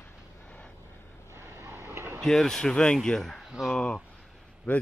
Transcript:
Pierwszy węgiel. O.